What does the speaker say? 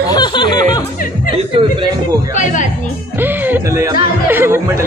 Oh shit, ये तो prank हो गया। कोई बात नहीं। चले अब।